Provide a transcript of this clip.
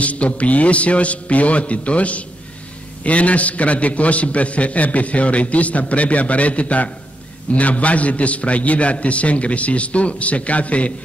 Πιστοποιήσεως ποιότητος, ένας κρατικός επιθεωρητής θα πρέπει απαραίτητα να βάζει τη σφραγίδα της έγκρισής του σε κάθε